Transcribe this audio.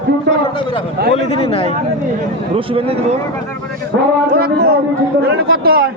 পলিথিনই নাই, রশি বেঁধে দিব। কত হয়?